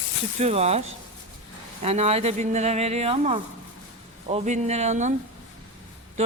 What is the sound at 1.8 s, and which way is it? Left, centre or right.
Speech, centre.